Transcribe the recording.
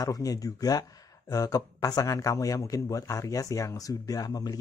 Pengaruhnya juga ke pasangan kamu ya. Mungkin buat Aries yang sudah memiliki.